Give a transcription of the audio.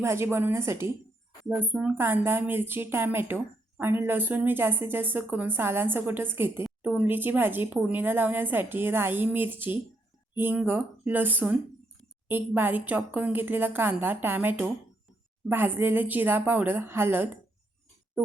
भाजी बनवण्यासाठी लसूण, कांदा, मिरची, टॅमॅटो आणि लसूण मी जास्तीत जास्त करून सालांसकटच घेते. तोंडलीची भाजी फोडणीला लावण्यासाठी राई, मिरची, हिंग, लसूण, एक बारीक चॉप करून घेतलेला कांदा, टॅमॅटो, भाजलेलं जिरा पावडर, हळद.